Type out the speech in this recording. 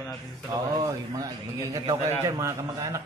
Natin sa labas. Oo, yung mga, mag-ingat daw kayo dyan, mga kamag-anak.